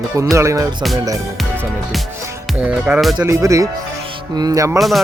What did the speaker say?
കൊന്നു കളയുന്ന ഒരു സമയം ഉണ്ടായിരുന്നു ഒരു സമയത്ത്. കാരണം എന്താ വെച്ചാൽ ഇവർ നമ്മളെ.